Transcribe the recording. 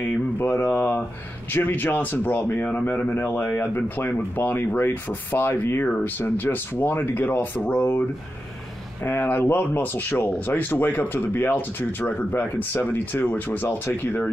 But Jimmy Johnson brought me in. I met him in LA. I'd been playing with Bonnie Raitt for 5 years and just wanted to get off the road. And I loved Muscle Shoals. I used to wake up to the Beatitudes record back in '72, which was I'll Take You There,